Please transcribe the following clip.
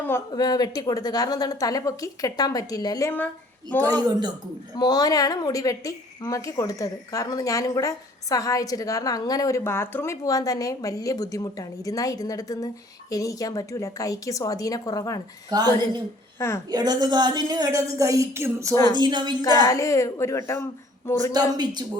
വെട്ടിക്കൊടുത്ത്. കാരണം എന്താണ്, തല പൊക്കി കെട്ടാൻ പറ്റില്ല അല്ലേ അമ്മ? കൈ കൊണ്ടൊക്കൂല. മോനാണ് മുടി വെട്ടി അമ്മയ്ക്ക് കൊടുത്തത്. കാരണം ഞാനും കൂടെ സഹായിച്ചിട്ട്. കാരണം അങ്ങനെ ഒരു ബാത്റൂമിൽ പോകാൻ തന്നെ വലിയ ബുദ്ധിമുട്ടാണ്. ഇരുന്നാൽ ഇരുന്നിടത്തുനിന്ന് എണീക്കാൻ പറ്റൂല. കൈക്ക് സ്വാധീന കുറവാണ്. കാലിനും ഇടത് കാലിനും ഇടത് കൈക്കും സ്വാധീനമില്ല. കാല് ഒരു വട്ടം മുറിഞ്ഞ സ്തംഭിച്ചു.